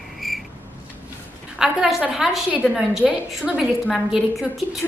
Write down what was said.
Arkadaşlar, her şeyden önce şunu belirtmem gerekiyor ki